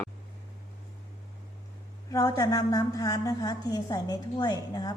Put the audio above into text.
เราจะนำน้ำทาร์ตนะคะ เทใส่ในถ้วยนะคะ